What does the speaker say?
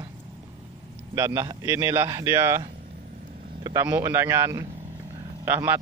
Dan inilah dia tetamu undangan Rahmat.